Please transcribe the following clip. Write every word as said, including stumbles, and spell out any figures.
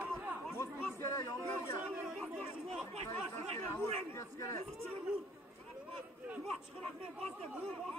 Мост qilish kerak yonlarga. Ishlash kerak, ketish kerak.